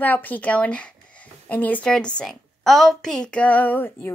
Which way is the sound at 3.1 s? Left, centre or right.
Centre.